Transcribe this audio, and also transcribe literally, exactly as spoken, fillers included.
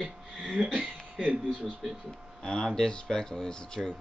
Disrespectful. And I'm disrespectful, it's the truth.